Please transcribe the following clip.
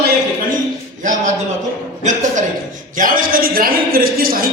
या ठिकाणी या माध्यमातून व्यक्त करायची. ज्यावेळेस कधी ग्रामीण परिस्थिती साहित्य.